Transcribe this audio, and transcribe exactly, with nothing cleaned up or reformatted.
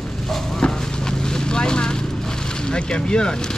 来吗？来咸鱼来。